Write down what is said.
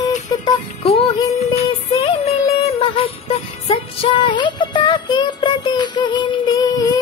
एकता को हिंदी से मिले महत्व, सच्चा एकता के प्रतीक हिंदी।